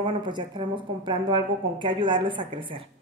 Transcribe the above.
Bueno, pues ya estaremos comprando algo con que ayudarles a crecer.